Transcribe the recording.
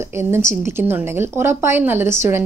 എന്നും ചിന്തിക്കുന്നുണ്ടെങ്കിൽ ഉറപ്പായും നല്ലൊരു സ്റ്റുഡന്റ്.